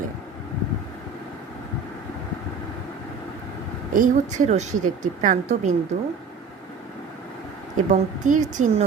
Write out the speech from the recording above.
এই হচ্ছে রশ্মির একটি প্রান্তবিন্দু এবং তীর চিহ্ন।